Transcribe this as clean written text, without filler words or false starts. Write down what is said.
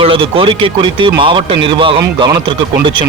அவர்களது கோரிக்கை குறித்து மாவட்ட நிர்வாகம் கவனத்திற்கு கொண்டு சென்று.